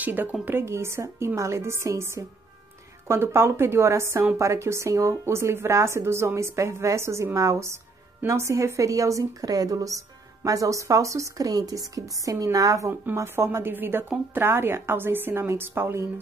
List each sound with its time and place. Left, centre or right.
0.0 s a woman's voice: right
13.1 s a woman's voice: right